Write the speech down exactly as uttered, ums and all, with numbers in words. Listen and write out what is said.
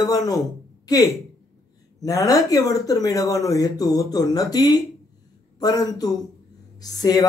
મેળવવાનો કે નાણાકીય વળતર મેળવવાનો હેતુ હોતો નથી, પરંતુ સેવા.